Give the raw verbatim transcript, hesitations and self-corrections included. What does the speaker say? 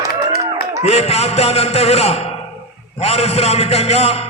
ఈ ప్రాంతాన్నంతా కూడా పారిశ్రామికంగా.